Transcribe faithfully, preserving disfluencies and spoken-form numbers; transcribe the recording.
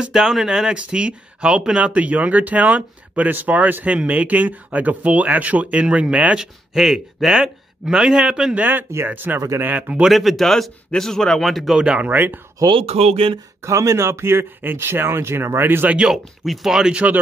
Down in N X T, helping out the younger talent, but as far as him making like a full actual in-ring match, hey, that might happen. That, yeah, it's never gonna happen. But if it does, this is what I want to go down, right? Hulk Hogan coming up here and challenging him, right? He's like, yo, we fought each other.